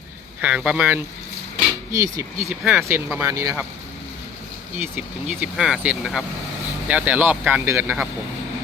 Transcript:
ห่างประมาณ 20-25 เซนประมาณนี้นะครับ 20-25 เซนนะครับ แล้วแต่รอบการเดินนะครับผม